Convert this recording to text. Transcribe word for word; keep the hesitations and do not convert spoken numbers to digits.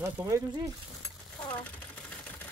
نه تو می‌دوزی؟ آه.